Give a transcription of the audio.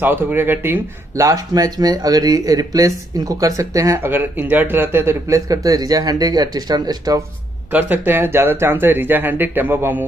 South Africa का team last match में अगर रिप्लेस इनको कर सकते हैं, अगर इंजर्ड रहते हैं तो रिप्लेस करते हैं रिजा हेंड्रिक या ट्रिस्टन स्टब्स कर सकते हैं, ज्यादा चांस है रिजा हेंड्रिक टेम्बा।